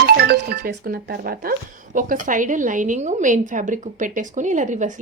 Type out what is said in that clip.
సైడ్లో స్టిచ్ వేసుకున్న తర్వాత ఒక side lining main fabric పెట్టేసుకొని ఇలా రివర్స్.